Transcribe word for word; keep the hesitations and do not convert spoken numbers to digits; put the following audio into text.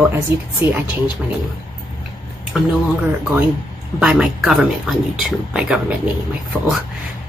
As you can see, I changed my name. I'm no longer going by my government on YouTube, my government name, my full.